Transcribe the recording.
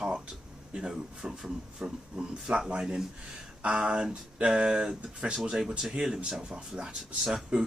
Heart, you know, from flatlining, and the professor was able to heal himself after that. So.